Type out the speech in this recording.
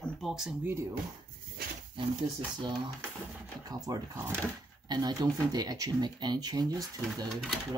Unboxing video, and this is the cover of the card, and I don't think they actually make any changes to the.